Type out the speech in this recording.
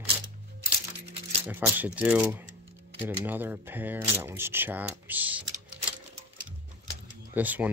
If I should do get another pair. That one's Chaps. This one.